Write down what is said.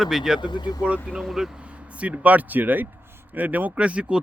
যে এত কিছুর পরও তৃণমূলের সিট বাড়ছে, রাইট? ডেমোক্রেসি।